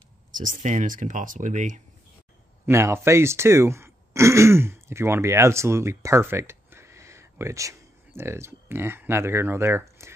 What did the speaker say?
It's as thin as can possibly be. Now, phase two, if you want to be absolutely perfect, which is neither here nor there.